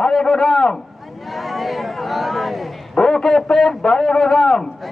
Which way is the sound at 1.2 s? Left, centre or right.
Centre.